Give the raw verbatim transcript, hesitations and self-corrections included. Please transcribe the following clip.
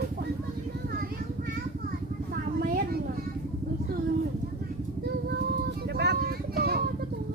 สามเมตรนะ ตื่น เดี๋ยวแป๊บ